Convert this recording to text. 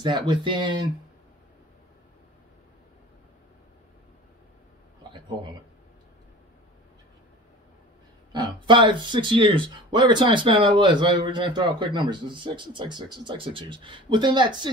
That within, hold on, 5, 6 years, whatever time span that was, we're going to throw out quick numbers. Is it six? It's like six. It's like 6 years. Within that 6